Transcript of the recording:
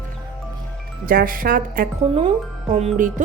যার স্বাদ এখনও অমৃত।